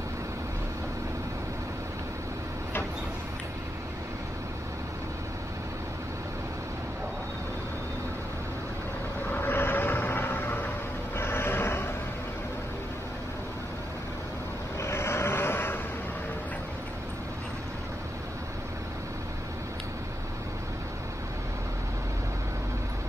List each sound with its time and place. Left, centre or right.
9.3 s vehicle: left
11.1 s a sound: left
14.8 s vehicle: left